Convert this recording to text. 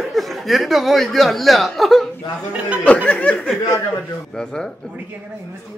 എന്റെ മോ ഇതല്ല. ദാസ.